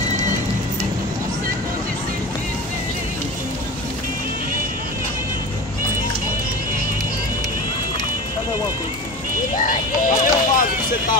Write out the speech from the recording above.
Cadê alguma coisa? Cadê o vaso que você tá?